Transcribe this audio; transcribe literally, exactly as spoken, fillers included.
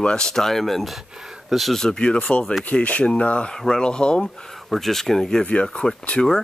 West Diamond. This is a beautiful vacation uh, rental home. We're just gonna give you a quick tour.